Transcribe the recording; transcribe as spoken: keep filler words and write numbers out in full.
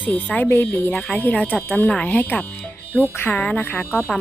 สีไซส์ baby นะคะ ที่เราจัดจำหน่ายให้กับลูกค้านะคะ ก็ประ